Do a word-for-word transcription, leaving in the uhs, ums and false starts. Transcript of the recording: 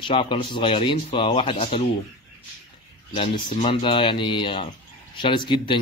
الشعب كانوا لسه صغيرين، فواحد قتلوه لأن السمان ده يعني شرس جدا.